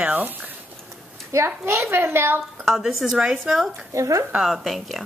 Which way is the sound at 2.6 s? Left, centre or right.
Centre.